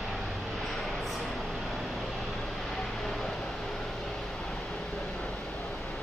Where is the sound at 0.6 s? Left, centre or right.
Centre.